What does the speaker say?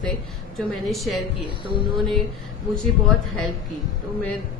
थे जो मैंने शेयर किए, तो उन्होंने मुझे बहुत हेल्प की। तो मैं